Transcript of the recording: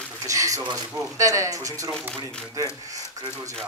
몇 개씩 있어가지고 네네. 좀 조심스러운 부분이 있는데 그래도 이제.